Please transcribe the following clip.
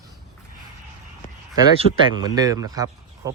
แต่ได้ชุดแต่งเหมือนเดิมนะครับครบ